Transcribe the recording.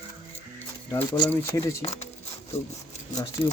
ডালপালা আমি ছেঁটেছি, তো গাছটির।